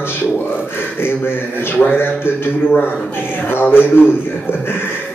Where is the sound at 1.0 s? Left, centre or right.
Left.